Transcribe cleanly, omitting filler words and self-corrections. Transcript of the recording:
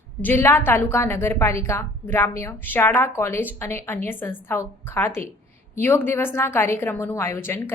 જિલ્લા, તાલુકા, નગરપાલિકા, ગ્રામ્ય શાળા, કોલેજ અને અન્ય સંસ્થાઓ ખાતે યોગ દિવસના કાર્યક્રમોનું આયોજન.